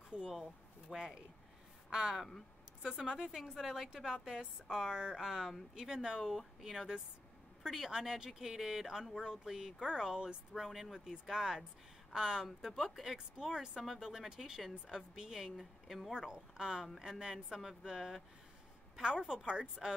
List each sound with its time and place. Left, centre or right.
0.1 s speech: right; by 5.7 s centre
5.8 s speech: centre
17.5 s speech: centre; by 19.9 s right